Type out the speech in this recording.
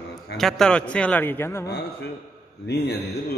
Kattaroq sexlarga ekanda bu. Ha, shu liniya deydi bu.